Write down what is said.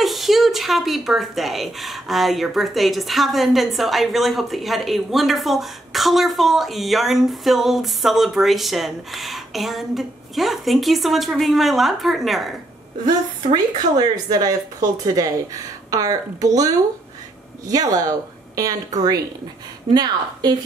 A huge happy birthday. Your birthday just happened, and so I really hope that you had a wonderful, colorful, yarn-filled celebration. And yeah, thank you so much for being my lab partner. The three colors that I have pulled today are blue, yellow, and green. Now, if